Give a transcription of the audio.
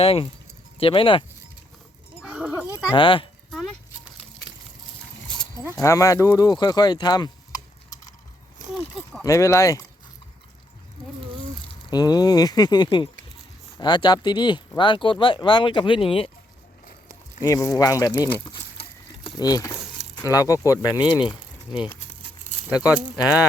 ง เจ็บไหมนะ ฮะ มาดูดูค่อยๆทำ ไม่เป็นไร จับดีๆวางกดไว้ วางไว้กับพื้นอย่างนี้ นี่วางแบบนี้นี่ นี่ เราก็กดแบบนี้นี่ นี่ แล้วก็